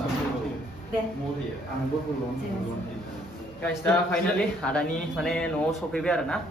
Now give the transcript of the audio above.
दे। Guys, दा finally आदानि माने न'आव सफैबाय आरो ना।